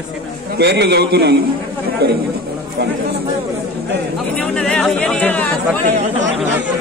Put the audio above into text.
పేర్లు చదువుతున్నాను.